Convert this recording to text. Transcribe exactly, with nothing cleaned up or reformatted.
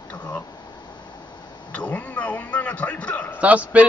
たか。どんな女がタイプだ？ Stop spitting.